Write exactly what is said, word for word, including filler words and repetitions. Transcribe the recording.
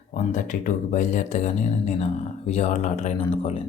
One thirty టూకి బయలుదేరితే కానీ నేను విజయవాడలో ఆ ట్రైన్ అందుకోలేను.